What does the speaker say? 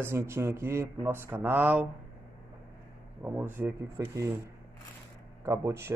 Presentinho aqui pro nosso canal. Vamos ver aqui o que foi que acabou de chegar.